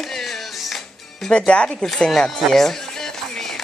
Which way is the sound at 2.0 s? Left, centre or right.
Centre.